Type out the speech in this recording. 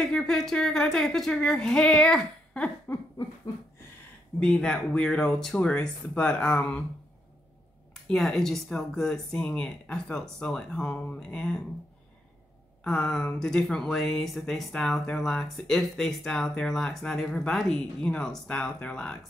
Take your picture? Can I take a picture of your hair? Be that weirdo tourist. But yeah, it just felt good seeing it. I felt so at home, and the different ways that they styled their locks, if they styled their locks. Not everybody, you know, styled their locks.